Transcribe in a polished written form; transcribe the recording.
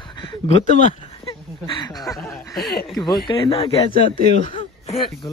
गुत्त मार कि वो कहना क्या चाहते हो?